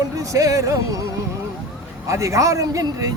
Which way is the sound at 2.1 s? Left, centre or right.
Right.